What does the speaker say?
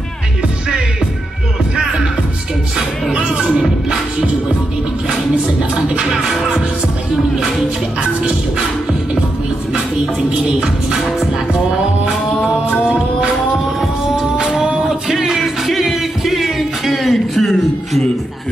And you say one From the time. outskirts of the burbs, it's in the blocks. Usually they be playing this in the underground spots. So Bohemian Beach with Oscar Show. And the braids and the fades and get A's and locks, lots, Oh, King, King, King, King, King, King.